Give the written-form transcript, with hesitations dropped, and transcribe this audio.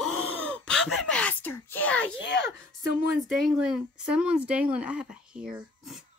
Puppet Master! Yeah, yeah! Someone's dangling. Someone's dangling. I have a hair.